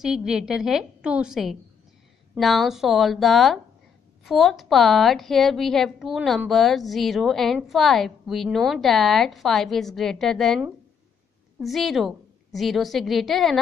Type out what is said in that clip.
3 greater है 2 से। Now solve the fourth part. Here we have two numbers 0 and 5. We know that 5 is greater than 0. 0 से greater है ना।